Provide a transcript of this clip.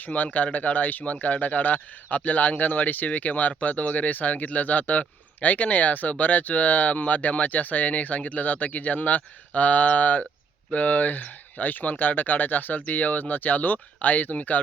Ayushman card काढा, Ayushman card काढा. आपल्याला अंगणवाडी सेविकेमार्फत वगैरे सांगितलं जातं, आहे का नाही? असं बऱ्याच माध्यमाच्या सहाय्याने सांगितलं जातं की ज्यांना आयुष्यमान कार्ड काढायचं असेल, ती योजना चालू आहे, तुम्ही काढू.